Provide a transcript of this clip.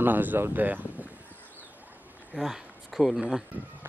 Bananas out there. Yeah, it's cool, man.